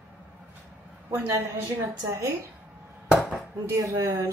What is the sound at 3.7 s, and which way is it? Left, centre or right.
Speech, right.